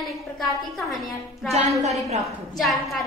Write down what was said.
अनेक प्रकार की कहानियाँ जानकारी प्राप्त होती है। जानकारी।